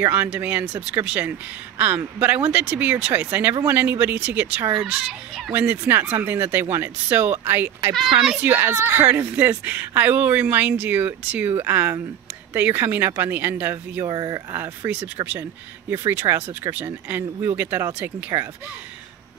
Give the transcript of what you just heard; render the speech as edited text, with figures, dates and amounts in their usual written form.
Your on-demand subscription. But I want that to be your choice. I never want anybody to get charged when it's not something that they wanted. So I promise you, as part of this, I will remind you to that you're coming up on the end of your free subscription, your free trial subscription, and we will get that all taken care of.